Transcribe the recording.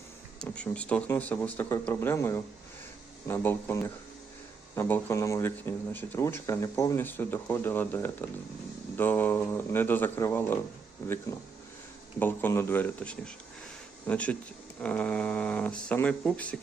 В общем, столкнувся був з такою проблемою на балконному вікні. Значить, ручка не повністю доходила до, не дозакривала вікно. Балконну двері, точніше. Значить, самий пупсик.